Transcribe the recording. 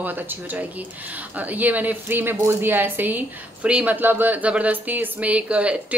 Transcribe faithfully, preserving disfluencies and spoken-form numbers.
बहुत अच्छी हो जाएगी। ये मैंने फ्री में बोल दिया ऐसे ही, फ्री मतलब ज़बरदस्ती। इसमें एक।